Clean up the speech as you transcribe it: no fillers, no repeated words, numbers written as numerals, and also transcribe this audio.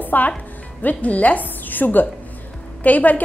Fat with less sugar. कई बार।